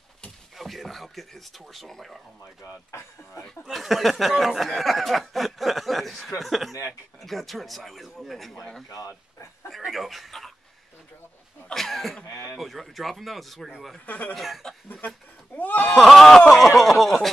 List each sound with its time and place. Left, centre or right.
0.6 s speech: centre
2.6 s speech: left
3.7 s speech: centre
9.7 s speech: centre
11.7 s speech: centre
14.0 s speech: left
14.3 s speech: centre
15.5 s speech: left
16.0 s speech: centre